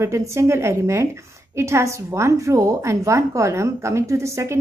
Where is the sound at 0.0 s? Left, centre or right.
Right.